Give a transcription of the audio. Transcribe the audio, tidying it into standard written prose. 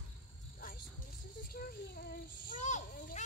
Guys, I'm gonna set this camera here.